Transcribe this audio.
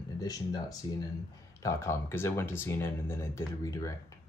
Edition.cnn.com, because it went to CNN and then it did a redirect.